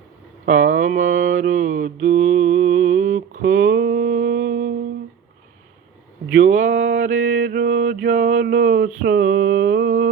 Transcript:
আমার দুঃখ জোয়ারের জল।